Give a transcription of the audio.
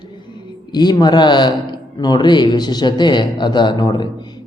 ಈ ಮರ ನೋಡ್ರಿ, ವಿಶೇಷತೆ ಅದ ನೋಡ್ರಿ.